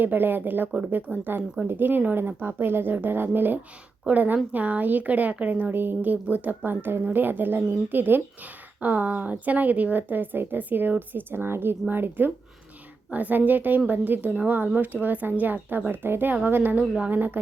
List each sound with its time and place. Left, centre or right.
0.0 s a woman's voice: right